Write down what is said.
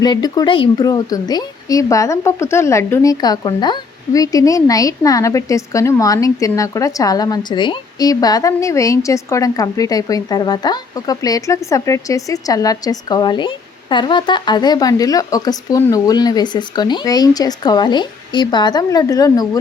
Blood కూడా improve అవుతుంది. ఈ బాదం పప్పుతో లడ్డూనే కాకుండా వీటిని నైట్ నానబెట్టేసుకొని మార్నింగ్ తిన్నా కూడా చాలా మంచిది. ఈ బాదంని వేయించేసుకోవడం కంప్లీట్ అయిపోయిన తర్వాత ఒక ప్లేట్లోకి సపరేట్ చేసి చల్లార్చేసుకోవాలి. తర్వాత అదే బండిలో ఒక స్పూన్ నువ్వుల్ని వేసేసుకొని వేయించేసుకోవాలి. ఈ బాదం లడ్డులో నువ్వులు.